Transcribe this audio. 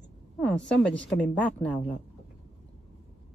Oh, somebody's coming back now, look.